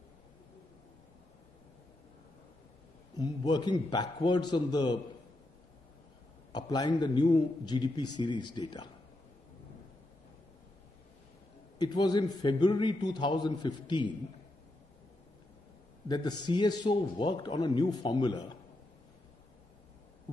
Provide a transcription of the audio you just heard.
Working backwards on the applying the new GDP series data. It was in February 2015 that the CSO worked on a new formula.